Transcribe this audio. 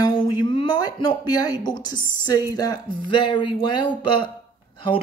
You might not be able to see that very well, but hold